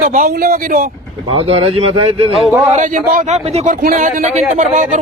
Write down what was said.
તો ભાવ હું લેવા કીધો? ભાવ તો હરાજીમાં થાય જ ને. તો હરાજી ભાવ થાય, બધી કોઈ ખૂણે હાથ નાખીને તમારે ભાવ કરવો.